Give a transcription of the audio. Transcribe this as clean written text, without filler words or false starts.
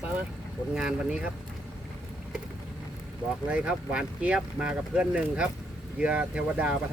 ผลงานวันนี้ครับ บอกเลยครับ หวานเจี๊ยบมากับเพื่อนหนึ่งครับเหยื่อเทวดาประ